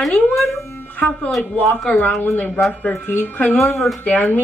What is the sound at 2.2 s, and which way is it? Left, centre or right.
Speech, left.